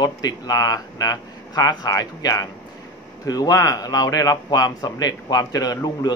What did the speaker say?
รถติดลานะค้าขายทุกอย่าง ถือว่าเราได้รับความสำเร็จความเจริญรุ่งเรือง